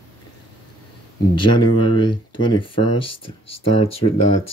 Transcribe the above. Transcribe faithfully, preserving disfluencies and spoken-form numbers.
January twenty-first starts with that.